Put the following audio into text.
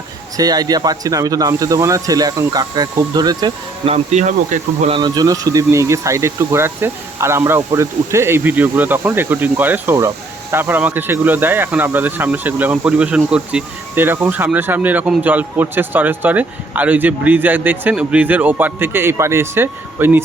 সেই আইডিয়া পাচ্ছি না। আমি তো নামতে দেবো না, ছেলে এখন কাকাকে খুব ধরেছে, নামতেই হবে। ওকে একটু ভোলানোর জন্য সুদীপ নিয়ে গিয়ে সাইডে একটু ঘোরাচ্ছে, আর আমরা ওপরে উঠে এই ভিডিওগুলো তখন রেকর্ডিং করে সৌরভ, তারপর আমাকে সেগুলো দেয়। এখন আপনাদের সামনে সেগুলো এখন পরিবেশন করছি। তো এরকম সামনে সামনে এরকম জল পড়ছে স্তরে স্তরে, আর ওই যে ব্রিজ দেখছেন, ব্রিজের ওপার থেকে এই পারে এসে ওই নিচে।